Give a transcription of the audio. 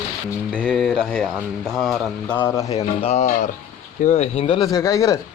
अंधेर आहे, अंधार, अंधार आहे, अंधार. हे हिंदलच का काय करत?